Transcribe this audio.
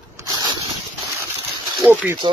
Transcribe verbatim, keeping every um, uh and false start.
O piță.